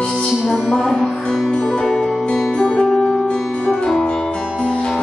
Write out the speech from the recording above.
Na marach.